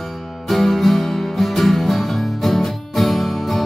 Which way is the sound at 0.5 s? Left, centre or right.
Centre.